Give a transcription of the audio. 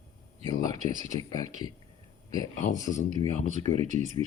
Yıllarca esecek belki ve ansızın dünyamızı göreceğiz bir.